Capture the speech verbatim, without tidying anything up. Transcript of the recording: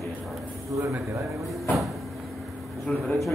Tú duérmete, ¿vale, Begoña? Eso es derecho.